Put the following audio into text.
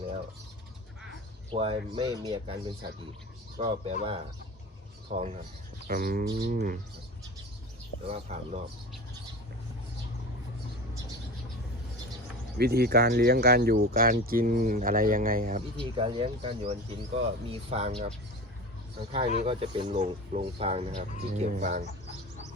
แล้ว ควายไม่มีอาการเป็นสัตว์อีก ก็แปลว่า ท้องครับ อืม แปลว่าผ่านรอบ วิธีการเลี้ยงการอยู่การกินอะไรยังไงครับ วิธีการเลี้ยงการอยู่การกินก็มีฟางครับ ข้างๆนี้ก็จะเป็นโรงฟางนะครับ ที่เก็บฟาง